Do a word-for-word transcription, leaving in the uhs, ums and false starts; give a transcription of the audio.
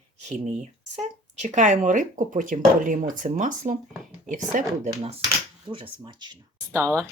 хімії. Все, чекаємо рибку, потім поліємо цим маслом, і все буде в нас дуже смачно. Стала.